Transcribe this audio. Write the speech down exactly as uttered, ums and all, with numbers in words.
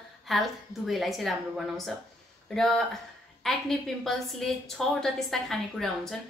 Health दुवैलाई चाहिँ राम्रो बनाउँछ। र एक्ने पिम्पल्सले छवटा त्यस्ता खानेकुरा हुन्छन्।